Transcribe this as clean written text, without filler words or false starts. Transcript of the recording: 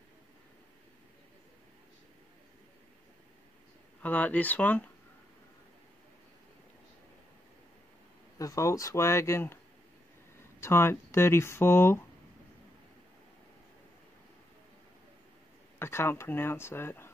I like this one. The Volkswagen Type 34. I can't pronounce that.